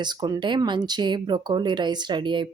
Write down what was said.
చేసుకుంటే మంచి broccoli rice ready అయిపోతుంది.